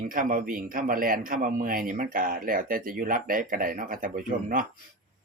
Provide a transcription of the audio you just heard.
คำว่าวิ่งคำว่าแลนคำว่าเมื่อยนี่มันก็แล้วแต่จะอยู่หลักใดก็ได้เนาะครับท่านผู้ชมเนาะ